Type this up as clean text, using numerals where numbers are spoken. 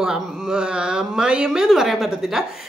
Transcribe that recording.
അമ്മായിയമ്മയെന്ന് പറയാൻ പറ്റത്തില്ല.